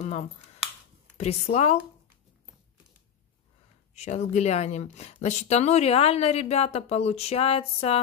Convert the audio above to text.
Нам прислал. Сейчас глянем. Значит, оно реально, ребята, получается.